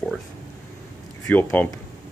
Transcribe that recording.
Forth. Fuel pump.